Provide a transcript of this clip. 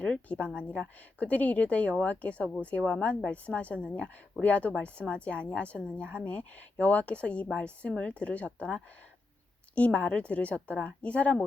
비방하니라. 그들이 이르되 여호와께서 모세와만 말씀하셨느냐? 우리와도 말씀하지 아니하셨느냐 하매 여호와께서 이 말씀을 들으셨더라. 이 말을 들으셨더라. 이 사람.